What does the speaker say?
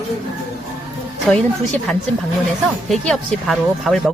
저희는 2시 반쯤 방문해서 대기 없이 바로 밥을 먹을